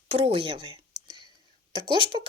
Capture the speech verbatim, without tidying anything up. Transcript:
Прояви. Також.